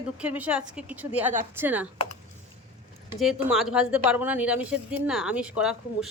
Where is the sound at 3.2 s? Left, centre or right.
Centre.